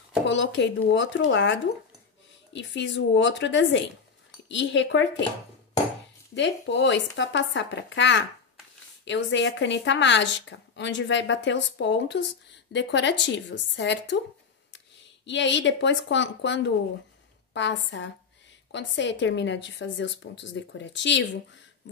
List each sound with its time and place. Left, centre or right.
0.3 s speech: left
6.3 s speech: left
15.2 s speech: left